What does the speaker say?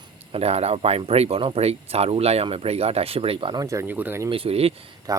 ဒါအပိုင် brake ပေါ့နော်။ Brake ဇာတိုးလိုက်ရမယ် brake ကဒါ shift brake ပါနော်ကျွန်တော်ညီကိုသူငယ်ချင်းမိတ်ဆွေတွေဒါ။